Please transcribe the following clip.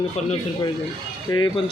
50 रुपये ते पण.